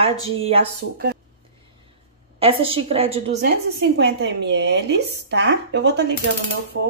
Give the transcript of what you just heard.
De açúcar. Essa xícara é de 250 ml, tá? Eu vou tá ligando o meu fogo.